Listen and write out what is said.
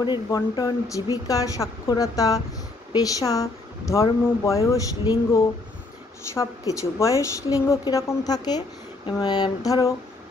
বন্টন, জীবিকা, সাক্ষরতা, পেশা, ধর্ম, বয়স, লিঙ্গ সব কিছু। বয়স লিঙ্গ কীরকম থাকে? ধরো।